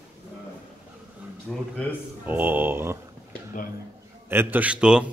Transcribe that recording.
О, это что?